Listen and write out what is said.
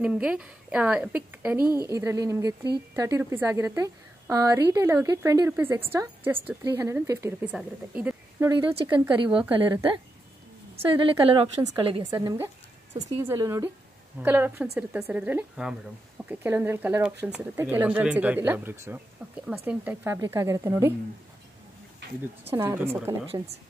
ನಿಮಗೆ ಪಿಕ್ ಎನಿ ಇದರಲ್ಲಿ ನಿಮಗೆ 330 ರುಪೀಸ್ ಆಗಿರುತ್ತೆ. ರೀಟೇಲ್ ಅವ್ರಿಗೆ 20 rupees extra, just 350 rupees ಆಗಿರುತ್ತೆ. ಇದು ನೋಡಿ, ಇದು ಚಿಕನ್ ಕರಿ ವರ್ಕಲ್ಲಿ ಇರುತ್ತೆ. ಸೊ ಇದರಲ್ಲಿ ಕಲರ್ ಆಪ್ಷನ್ಸ್ಗಳಿದೆಯಾ ಸರ್ ನಿಮಗೆ? ಸೊ ಸ್ಲೀವ್ಸಲ್ಲೂ ನೋಡಿ ಕಲರ್ ಆಪ್ಷನ್ಸ್ ಇರುತ್ತೆ ಸರ್ ಇದರಲ್ಲಿ? ಹಾಂ ಮೇಡಮ್. ಓಕೆ, ಕೆಲವೊಂದ್ರಲ್ಲಿ ಕಲರ್ ಆಪ್ಷನ್ಸ್ ಇರುತ್ತೆ, ಕೆಲವೊಂದ್ರಲ್ಲಿ ಸಿಗೋದಿಲ್ಲ. Okay, muslin type fabric ಆಗಿರುತ್ತೆ ನೋಡಿ, ಚೆನ್ನಾಗಿದೆ ಸರ್ ಕಲೆಕ್ಷನ್ಸ್.